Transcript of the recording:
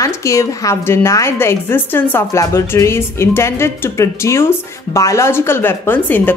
And Kiev have denied the existence of laboratories intended to produce biological weapons in the